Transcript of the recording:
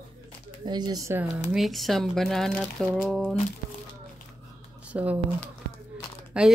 I just mix some banana turon. So I